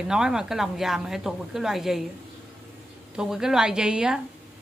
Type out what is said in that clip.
Nói mà cái lòng già mày thuộc về cái loài gì? Thuộc về cái loài gì á?